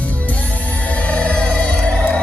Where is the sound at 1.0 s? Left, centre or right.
Left.